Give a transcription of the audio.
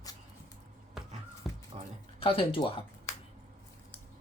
อ่ะก่อนเลย เข้า turn จั่วครับ